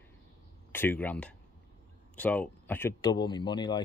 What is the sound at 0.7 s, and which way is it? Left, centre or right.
Speech, centre.